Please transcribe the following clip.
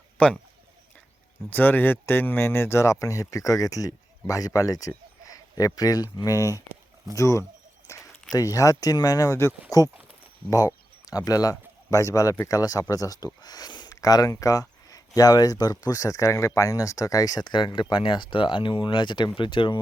पण जर हे 3 महिने जर आपण हे पिकं घेतली भाजीपाल्याचे, एप्रिल, मे, जून, तर ह्या 3 महिन्यामध्ये खूप भाव आपल्याला भाजीपाला पिकाला सापडत असतो. कारण का यावेळेस भरपूर शेतकऱ्यांकडे पाणी नसतं, काही शेतकऱ्यांकडे पाणी असतं आणि उन्हाळ्याच्या टेम्परेचरमुळे.